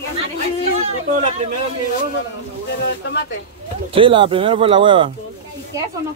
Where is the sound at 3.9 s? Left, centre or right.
Centre.